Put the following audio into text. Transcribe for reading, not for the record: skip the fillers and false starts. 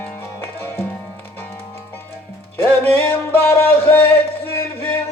Kemin darak et zülfün.